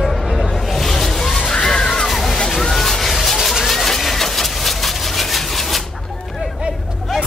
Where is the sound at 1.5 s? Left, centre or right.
Left.